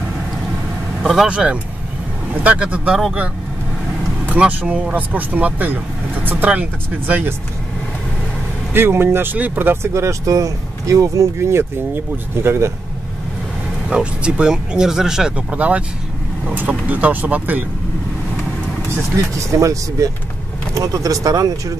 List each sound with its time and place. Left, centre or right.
1.2 s speech: centre
4.4 s speech: right
8.7 s speech: right
9.9 s speech: right
13.8 s speech: centre
19.5 s speech: right